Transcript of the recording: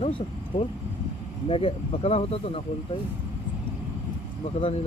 उसे खोल। मैं क्या बकरा होता तो ना खोलता ही, बकरा नहीं।